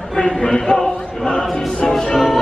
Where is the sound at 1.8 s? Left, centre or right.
Centre.